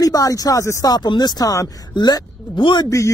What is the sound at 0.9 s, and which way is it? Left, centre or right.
Speech, left.